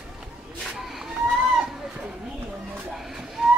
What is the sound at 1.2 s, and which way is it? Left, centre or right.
Chicken, centre.